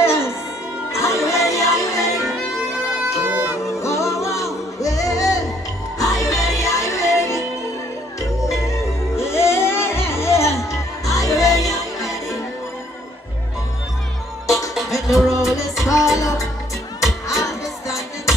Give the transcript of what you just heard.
Are you ready? Are you ready? Oh, yeah. Are you ready? Are you ready? Yeah. Are you ready? Are you ready? When the roll is called up, I'll be standing.